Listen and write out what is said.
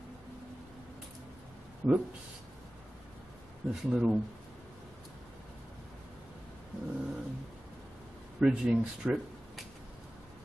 Whoops, this little bridging strip.